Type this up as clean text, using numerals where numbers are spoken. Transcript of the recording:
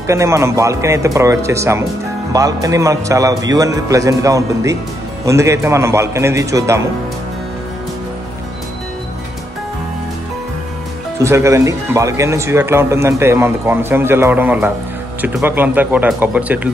పక్కనే మనం బాల్కనీ అయితే ప్రొవైడ్ చేసాము. బాల్కనీ మనకు చాలా వ్యూ అనేది ప్లెజెంట్గా ఉంటుంది. ముందుకైతే మనం బాల్కనీ చూద్దాము. చూసారు కదండి, బాల్కనీ నుంచి వ్యూ ఎట్లా ఉంటుందంటే మన కోనసీమ జిల్లా అవడం వల్ల చుట్టుపక్కలంతా కూడా కొబ్బరి చెట్లు.